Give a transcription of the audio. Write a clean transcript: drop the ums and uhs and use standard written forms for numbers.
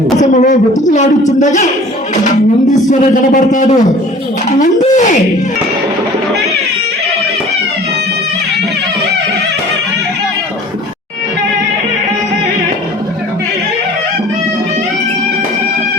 ఆకాశములో వెతుకులాడుచుండగా నందీశ్వరుడు కనబడతాడు. నంది!